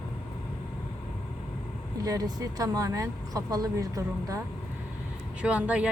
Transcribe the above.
İlerisi tamamen kapalı bir durumda. Şu anda.